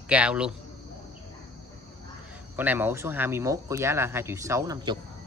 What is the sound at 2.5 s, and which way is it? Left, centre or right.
Speech, centre.